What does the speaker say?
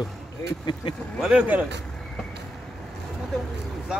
Valeu, cara.